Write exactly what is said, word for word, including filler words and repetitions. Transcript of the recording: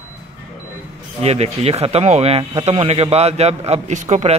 ये देखिए ये ख़त्म हो गए हैं। ख़त्म होने के बाद जब अब इसको प्रेस।